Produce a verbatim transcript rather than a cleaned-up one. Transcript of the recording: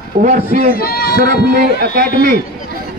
Versus Sarafli academy.